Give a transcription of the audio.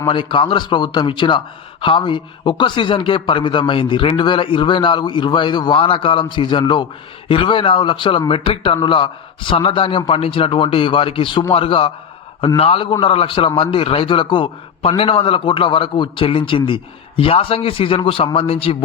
కాంగ్రెస్ ప్రభుత్వం ఇచ్చిన హామీ ఒక్క సీజన్కే పరిమితమైంది. 2024-25 వానాకాలం సీజన్లో 24 లక్షల మెట్రిక్ టన్నుల సన్నధాన్యం పండించినటువంటి వారికి సుమారుగా 4.5 లక్షల మంది రైతులకు 1200 కోట్ల వరకు చెల్లించింది. యాసంగి సీజన్కు సంబంధించి.